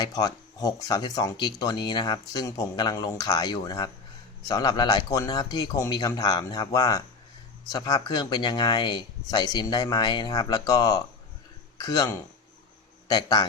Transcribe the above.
iPod 6 32 กิกตัวนี้นะครับ ซึ่งผมกำลังลงขายอยู่นะครับ สำหรับหลายๆคนนะครับที่คงมีคำถามนะครับว่า สภาพเครื่องเป็นยังไงใส่ซิมได้ไหมนะครับ แล้วก็ เครื่อง แตกต่าง